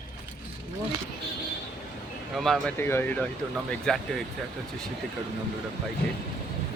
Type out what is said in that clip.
మనమైతే ఇక ఈడ అయితే ఉన్నాం. ఎగ్జాక్ట్ వచ్చేసి ఇక్కడ ఉన్నాం చూడ పైకి.